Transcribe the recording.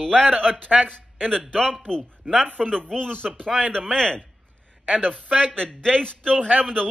Ladder attacks in the dark pool, not from the rules of supply and demand. And the fact that they still haven't.